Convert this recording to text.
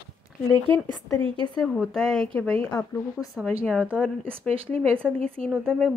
लेकिन इस तरीके से होता है कि भाई आप लोगों को समझ नहीं आ रहा होता। और स्पेशली मेरे साथ ये सीन होता है, मैं।